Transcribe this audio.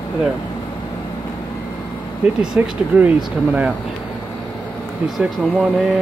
There. 56 degrees coming out. 56 on one end.